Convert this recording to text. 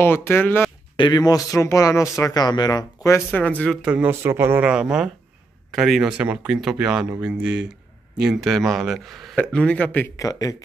Hotel e vi mostro un po' la nostra camera. Questo è innanzitutto il nostro panorama. Carino, siamo al quinto piano, quindi niente male. L'unica pecca è